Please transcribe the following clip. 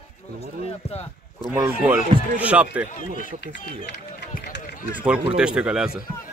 Cu numărul gol. 7. Numărul 7 scrie. Gol Curtești egalează.